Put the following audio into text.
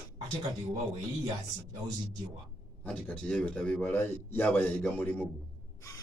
Ate kati oba weeyiya ozijjewa? Anti kati ye ebyo tabibala, yaba yayiga mulimu gwe.